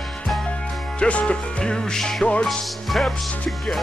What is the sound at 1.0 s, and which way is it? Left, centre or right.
Music, left.